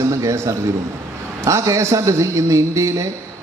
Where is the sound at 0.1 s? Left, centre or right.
Right.